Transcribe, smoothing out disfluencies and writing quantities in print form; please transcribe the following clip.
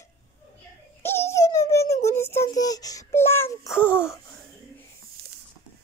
Y yo no veo ningún estante blanco.